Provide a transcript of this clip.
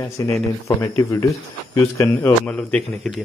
ऐसी नई नई informative videos use करने मतलब देखने के लिए।